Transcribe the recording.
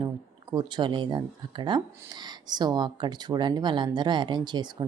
కూర్చోలేదు అక్కడ. సో అక్కడ చూడండి, వాళ్ళందరూ అరేంజ్ చేసుకుంటున్నారు.